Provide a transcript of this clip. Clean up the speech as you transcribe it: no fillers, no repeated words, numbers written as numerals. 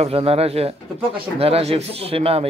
Dobrze, na razie wstrzymamy.